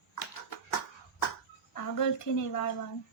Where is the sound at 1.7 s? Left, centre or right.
Left.